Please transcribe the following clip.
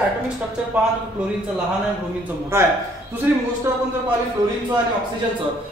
Atomic structure पाहा तर क्लोरीनचं लहान आहे, ब्रोमिनचं मोठं आहे. दुसरी गोष्ट आपण जर पाहिली फ्लोरीनचं आणि ऑक्सिजनचं.